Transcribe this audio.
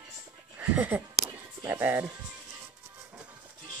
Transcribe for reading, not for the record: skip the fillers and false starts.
My bad.